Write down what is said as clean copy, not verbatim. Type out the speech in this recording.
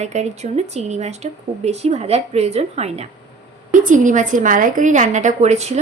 মালাইকারির জন্য চিংড়ি মাছটা খুব বেশি ভাজার প্রয়োজন হয় না। আমি চিংড়ি মাছের মালাইকারি রান্নাটা করেছিলাম।